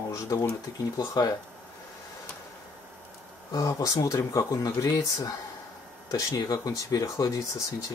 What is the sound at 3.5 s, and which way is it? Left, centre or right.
Speech, left.